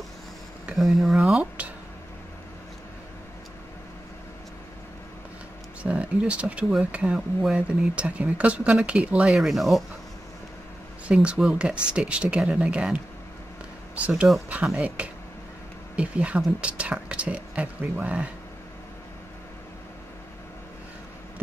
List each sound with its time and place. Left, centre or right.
0.7 s speech: centre
5.8 s speech: centre
9.3 s speech: centre
11.2 s speech: centre